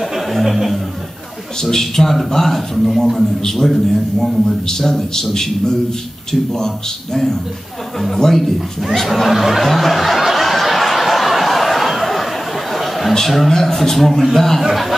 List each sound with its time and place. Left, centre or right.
0.3 s a sound: centre
1.6 s a man's voice: centre
8.2 s a man's voice: centre
8.9 s snicker: centre
12.7 s a sound: centre
13.5 s a man's voice: centre